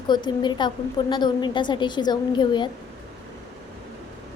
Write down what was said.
कोथिंबीर टाकून पुन्हा 2 मिनिटांसाठी शिजवून घेऊयात.